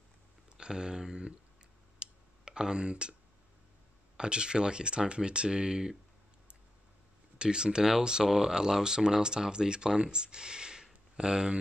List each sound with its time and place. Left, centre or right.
0.6 s speech: centre
2.0 s clicking: right
4.2 s speech: right
7.3 s speech: right